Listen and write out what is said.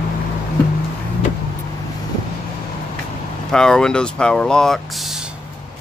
Power windows, power locks.